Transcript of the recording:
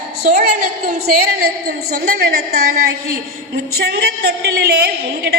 சோழனுக்கும் சேரனுக்கும் சொந்தமெனத்தானாகி முச்சங்க தொட்டிலே முன்கிட.